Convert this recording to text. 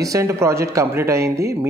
Recent project complete అయింది.